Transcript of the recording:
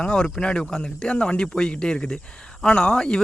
அவர் பின்னாடி உட்காந்துக்கிட்டு அந்த வண்டி போய்கிட்டே இருக்குது. ஆனால் இவர்.